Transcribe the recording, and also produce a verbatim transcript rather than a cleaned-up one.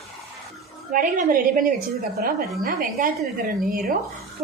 வடைக்கு நம்ம ரெடி பண்ணி வச்சதுக்கப்புறம் பார்த்திங்கன்னா வெங்காயத்தில் இருக்கிற நீரும்.